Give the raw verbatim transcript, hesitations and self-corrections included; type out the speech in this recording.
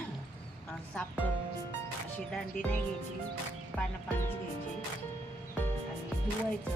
साफ करून अशी दांडी नाही घ्यायची, पानं पानच घ्यायची आणि धुवायचं.